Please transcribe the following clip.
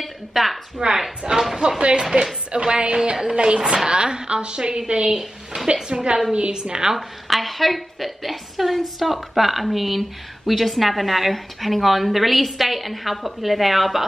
That's right, I'll pop those bits away later. I'll show you the bits from Girl and Muse now. I hope that they're still in stock, but I mean, we just never know, depending on the release date and how popular they are. But